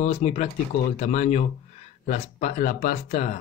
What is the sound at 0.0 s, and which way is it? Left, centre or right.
Speech, left.